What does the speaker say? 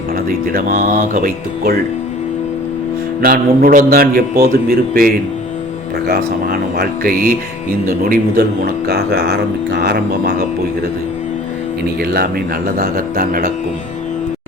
மனதை திடமாக வைத்துக்கொள். நான் உன்னுடன் தான் எப்போதும் இருப்பேன். பிரகாசமான வாழ்க்கை இந்த நொடி முதல் உனக்காக ஆரம்பமாகப் போகிறது. இனி எல்லாமே நல்லதாகத்தான் நடக்கும்.